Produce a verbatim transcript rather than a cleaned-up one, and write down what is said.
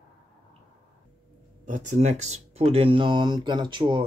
That's the next pudding now. I'm gonna throw.